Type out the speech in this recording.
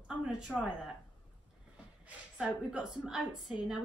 I'm going to try that. So we've got some oats here. Now